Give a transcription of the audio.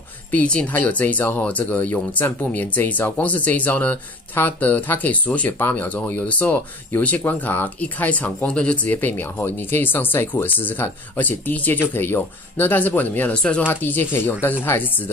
毕竟他有这一招哈，这个永战不眠这一招，光是这一招呢，它可以锁血8秒钟哦。有的时候有一些关卡一开场光盾就直接被秒吼，你可以上赛库尔试试看，而且低阶就可以用。那但是不管怎么样呢，虽然说它低阶可以用，但是它还是值得。